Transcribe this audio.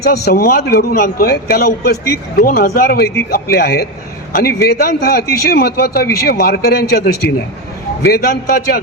संवाद घडवून आणतोय. त्याला उपस्थित 2000 वैदिक आपले आहेत आणि वेदांत हा अतिशय महत्त्वाचा विषय वारकऱ्यांच्या दृष्टीने आहे. वेदांताच्या.